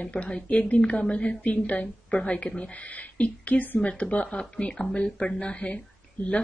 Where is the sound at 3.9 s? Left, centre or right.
Left.